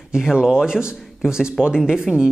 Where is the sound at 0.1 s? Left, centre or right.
Centre.